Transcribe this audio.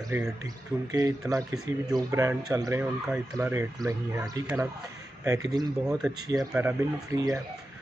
Rate, क्योंकि इतना किसी भी जो ब्रांड चल रहे हैं उनका इतना रेट नहीं है, ठीक है ना। पैकेजिंग बहुत अच्छी है, पैराबिन फ्री है।